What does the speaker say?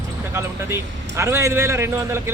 జీవితకాలం ఉంటుంది. 65,200.